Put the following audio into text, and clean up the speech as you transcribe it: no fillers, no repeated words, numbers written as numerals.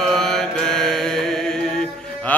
Birthday.